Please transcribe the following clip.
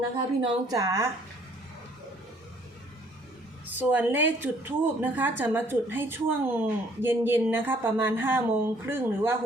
นะคะพี่น้องจ๋า ส่วนเลขจุดธูปนะคะ จะมาจุดให้ช่วงเย็นๆนะคะ ประมาณ5:30หรือว่า